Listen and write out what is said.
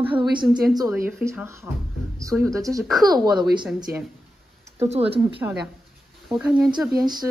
它的卫生间做的也非常好，所有的这是客卧的卫生间，都做的这么漂亮。我看见这边是。